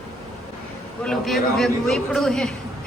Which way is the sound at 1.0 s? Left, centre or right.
Centre.